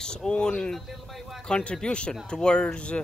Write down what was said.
Own contribution towards